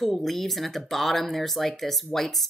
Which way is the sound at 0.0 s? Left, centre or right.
Centre.